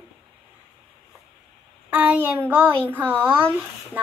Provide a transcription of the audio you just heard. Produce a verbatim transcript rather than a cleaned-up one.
I am going home.